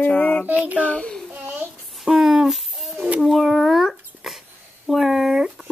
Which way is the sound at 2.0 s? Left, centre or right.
Centre.